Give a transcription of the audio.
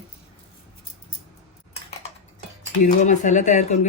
हिरवा मसाला तयार करून.